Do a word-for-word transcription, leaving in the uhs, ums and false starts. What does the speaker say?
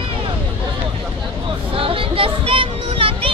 Dar semnul.